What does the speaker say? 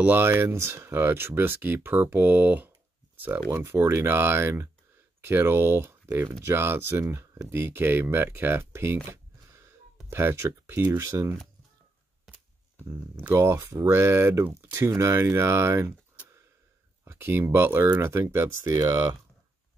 Lions, Trubisky purple, it's at 149. Kittle, David Johnson, a DK Metcalf pink, Patrick Peterson, Goff red, 299. Hakeem Butler, and I think that's the